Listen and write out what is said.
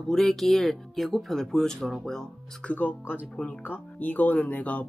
물의 길 예고편을 보여주더라고요. 그래서 그거까지 보니까 이거는 내가